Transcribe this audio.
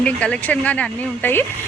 Collection కానీ అన్నీ ఉంటాయి.